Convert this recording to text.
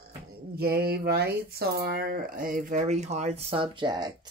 Gay rights are a very hard subject.